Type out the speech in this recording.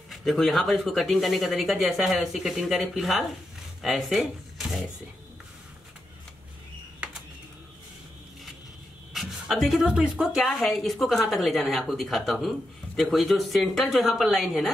देखो यहाँ पर इसको कटिंग करने का तरीका जैसा है वैसे कटिंग करें फिलहाल, ऐसे ऐसे। अब देखिए दोस्तों इसको क्या है, इसको कहाँ तक ले जाना है आपको दिखाता हूँ। देखो ये जो सेंटर जो यहाँ पर लाइन है ना।